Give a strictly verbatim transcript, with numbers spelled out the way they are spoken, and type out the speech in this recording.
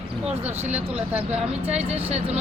পর্যাশীলে তুলে থাকবে। আমি চাই যে সে যেন।